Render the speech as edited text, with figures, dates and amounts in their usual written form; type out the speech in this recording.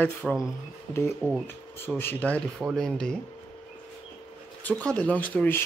From day old, so she died the following day. To cut the long story short.